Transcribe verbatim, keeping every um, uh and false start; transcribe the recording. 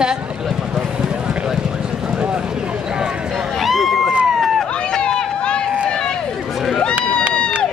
Set.